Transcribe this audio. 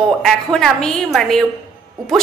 এখন আমি মানে উপোস।